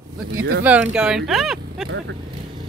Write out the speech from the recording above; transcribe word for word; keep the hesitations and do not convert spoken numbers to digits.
Looking at the phone going, ah! Perfect.